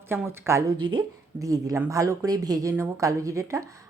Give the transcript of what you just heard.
চামচ কালো জিরে দিয়ে দিলাম। ভালো করে ভেজে নেবো কালো জিরেটা।